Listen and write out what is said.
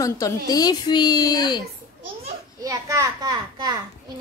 Nonton TV. Iya, Kak. Ini.